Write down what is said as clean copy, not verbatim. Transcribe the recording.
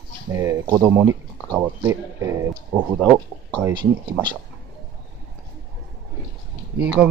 子供に代わって、お札を返しに来ました。いい加